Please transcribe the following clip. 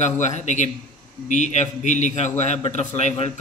हुआ है। देखिए BF भी लिखा हुआ है, बटरफ्लाई वर्ल्ड।